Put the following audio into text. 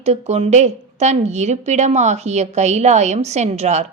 கொண்டே தன் இருப்பிடமாகிய கைலாயம் சென்றார்.